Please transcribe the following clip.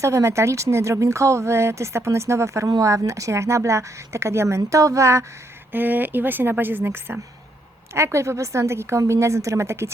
Metaliczny, drobinkowy, to jest ta ponoć nowa formuła w nasieniach Nabla, taka diamentowa i właśnie na bazie z Nyxa. A akurat po prostu mam taki kombinezon, który ma takie